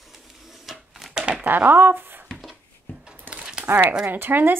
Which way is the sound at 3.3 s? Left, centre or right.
Centre.